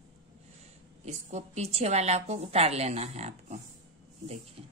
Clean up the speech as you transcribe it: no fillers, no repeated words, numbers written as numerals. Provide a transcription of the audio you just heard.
इसको पीछे वाला को उतार लेना है आपको। देखिए।